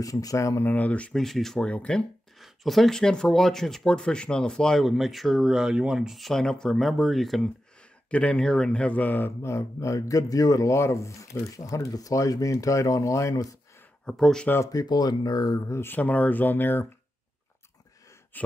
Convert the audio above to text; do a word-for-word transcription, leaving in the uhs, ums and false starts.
Some salmon and other species for you, okay? So thanks again for watching Sportfishing on the Fly. We make sure uh, you want to sign up for a member. You can get in here and have a, a, a good view at a lot of, there's hundreds of flies being tied online with our pro staff people and our seminars on there.